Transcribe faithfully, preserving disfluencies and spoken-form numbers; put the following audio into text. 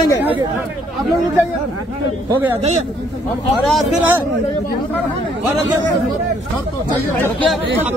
आप लोग रुक जाइए, हो गया, जाइए। अरे है।